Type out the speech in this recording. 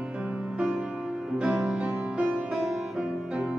(no speech)